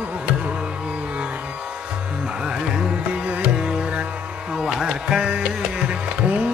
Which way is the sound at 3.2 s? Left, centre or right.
Right.